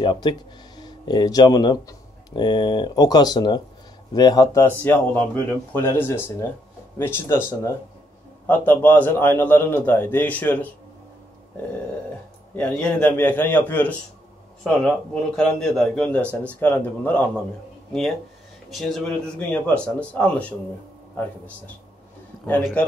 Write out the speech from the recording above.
Yaptık. Camını, okasını ve hatta siyah olan bölüm polarizesini ve çıtasını, hatta bazen aynalarını dahi değişiyoruz. Yani yeniden bir ekran yapıyoruz. Sonra bunu karandiye dahi gönderseniz karandi bunları anlamıyor. Niye? İşinizi böyle düzgün yaparsanız anlaşılmıyor arkadaşlar. Yani.